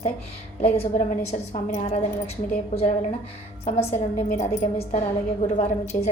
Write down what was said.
అలాగే సుబ్రహ్మణ్యేశ్వర స్వామిని ఆరాధన, లక్ష్మీదేవి పూజల వలన సమస్యల నుండి మీరు అధిగమిస్తారు. అలాగే గురువారం చేసే.